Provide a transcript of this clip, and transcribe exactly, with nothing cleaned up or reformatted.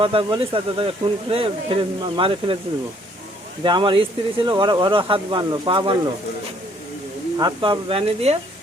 কথা বলিস তাতে তোকে খুন করে ফেলে মারে ফেলে দেবো। যে আমার স্ত্রী ছিল, ওরা ওরও হাত বাঁধলো, পা বাঁধলো, হাত পা বেঁধে দিয়ে।